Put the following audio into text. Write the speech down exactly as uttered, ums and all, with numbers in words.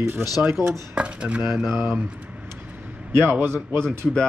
Recycled, and then um, yeah, it wasn't wasn't too bad.